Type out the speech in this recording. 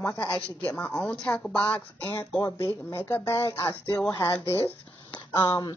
Once I actually get my own tackle box and or big makeup bag, I still will have this.